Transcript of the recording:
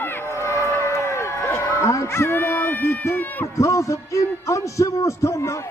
And cheer now if you think because of unchivalrous conduct.